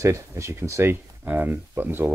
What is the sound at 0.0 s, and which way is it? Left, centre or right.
Speech, right.